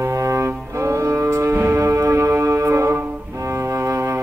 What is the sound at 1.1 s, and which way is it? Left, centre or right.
Music, right.